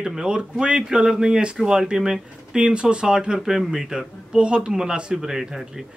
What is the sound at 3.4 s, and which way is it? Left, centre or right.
Speech, centre.